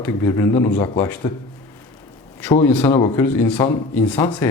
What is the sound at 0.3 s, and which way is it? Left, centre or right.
A man's voice, centre.